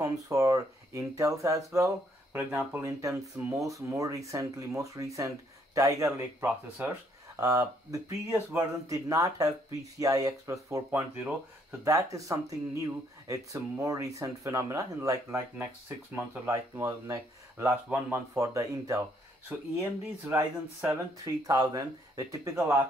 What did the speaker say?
For Intel's as well. For example, Intel's most recent Tigerlake processors. The previous versions did not have PCI Express 4.0, so that is something new. It's a more recent phenomenon in like next 6 months or like last 1 month for the Intel. So AMD's Ryzen 7 3000, the typical